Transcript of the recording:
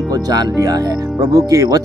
को जान लिया है, प्रभु के वचन।